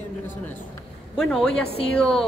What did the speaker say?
En relación a eso. Bueno, hoy ha sido